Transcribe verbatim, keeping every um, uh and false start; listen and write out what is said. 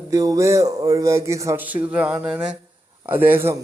ദുബെ ഒഴിവാക്കി ഹർഷിത് റാണനെ അദ്ദേഹം.